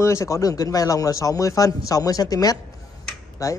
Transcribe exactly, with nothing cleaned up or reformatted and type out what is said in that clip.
Sẽ có đường kính vành lồng là sáu mươi phân, sáu mươi xăng ti mét. Đấy.